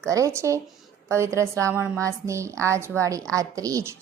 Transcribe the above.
કરે છે. પવિત્ર શ્રાવણ માસની આજવાળી આ ત્રીજ.